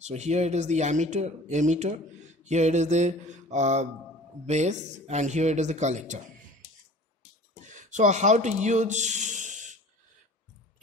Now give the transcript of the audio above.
So here it is the emitter, here it is the base, and here it is the collector. So how to use